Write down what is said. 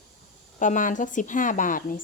ประมาณสัก15 บาทนี่